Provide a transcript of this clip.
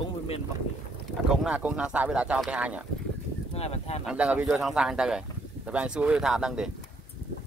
វាមានរបស់វា អាកងណាអាកងឆ្នាំងសាកវាដាក់ចោលផ្ទះអញ ហ្នឹងហើយបន្ថែម អញដឹងថាវាយកឆ្នាំងសាកអញទៅហើយតែពេលអញសួរវាថាអត់ដឹងទេ។